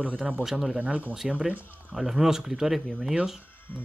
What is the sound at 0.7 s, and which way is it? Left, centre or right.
Speech, right.